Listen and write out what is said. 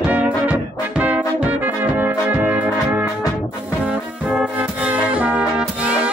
(no speech)